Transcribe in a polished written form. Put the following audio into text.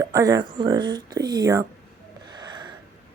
Ayaklarını yap.